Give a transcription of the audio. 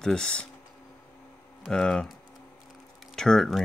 This turret ring.